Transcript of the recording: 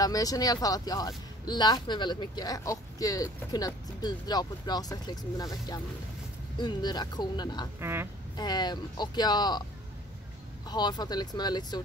Men jag känner i alla fall att jag har lärt mig väldigt mycket och kunnat bidra på ett bra sätt liksom den här veckan under aktionerna. Och jag har fått liksom en väldigt stor